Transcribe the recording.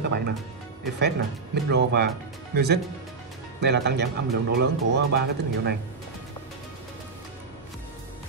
Các bạn nè, Effect nè, Micro và Music. Đây là tăng giảm âm lượng độ lớn của ba cái tín hiệu này.